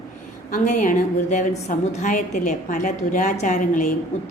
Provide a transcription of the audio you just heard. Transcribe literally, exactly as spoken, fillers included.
അങ്ങനെയാണ് ഗുരുദേവൻ സമുദായത്തിലെ പല ദുരാചാരങ്ങളെയും.